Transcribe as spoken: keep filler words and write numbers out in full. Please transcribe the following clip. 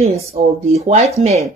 Of the white men.